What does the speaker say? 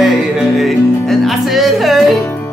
Hey, hey. And I said, hey.